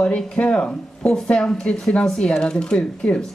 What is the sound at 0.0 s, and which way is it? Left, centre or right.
Speech, left.